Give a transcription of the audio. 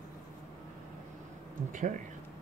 Okay.